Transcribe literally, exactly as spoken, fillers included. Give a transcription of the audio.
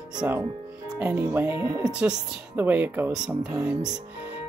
So anyway, it's just the way it goes sometimes.